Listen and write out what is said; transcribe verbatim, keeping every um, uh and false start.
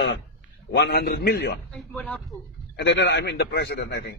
one hundred million. Ay, wala po. And then, I mean the president, I think.